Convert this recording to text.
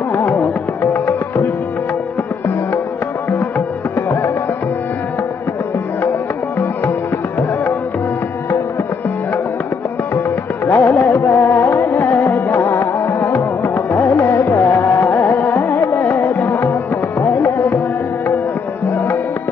बल बल जाऊं, बल बल जाऊं, बल।